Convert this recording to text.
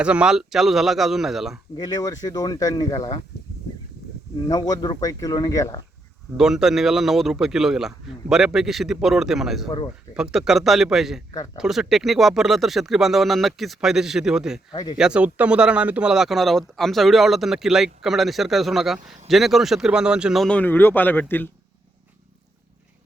याचा माल चालू झाला का अजून नाही झाला? गेले वर्षी 2 टन निघाला, 90 रुपये किलोने गेला. 2 टन निघाला, 90 रुपये किलो गेला. बऱ्यापैकी शेती परवडते म्हणायचं. परवडते. फक्त करता आली पाहिजे. करता. थोडंसं टेक्निक वापरलं तर शेतकरी बांधवांना नक्कीच फायद्याची शेती होते. फायदेशीर. याचं उत्तम उदाहरण आम्ही तुम्हाला दाखवणार आहोत. आमचा व्हिडिओ आवडला तर नक्की लाईक, कमेंट आणि शेअर करायला विसरू नका, जेणेकरून शेतकरी बांधवांचे नवनवीन व्हिडिओ पाहायला भेटतील.